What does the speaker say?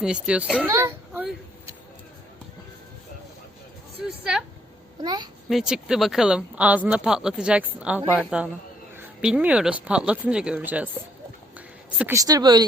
İstiyorsun? Ay. Sürsem. Bu ne? Ne çıktı bakalım. Ağzında patlatacaksın. Al bardağını. Bilmiyoruz. Patlatınca göreceğiz. Sıkıştır böyle.